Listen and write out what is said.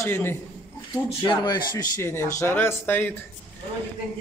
Тут первое ощущение. Жара стоит.